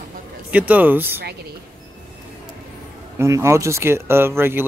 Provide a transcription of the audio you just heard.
Get those. Raggedy. And I'll just get a regular.